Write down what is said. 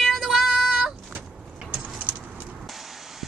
On the wall!